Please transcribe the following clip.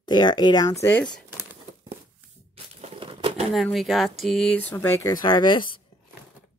They are 8 ounces. And then we got these from Baker's Harvest.